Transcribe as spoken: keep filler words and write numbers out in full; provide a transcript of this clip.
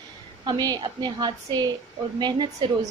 हमें अपने हाथ से और मेहनत से रोज़ी।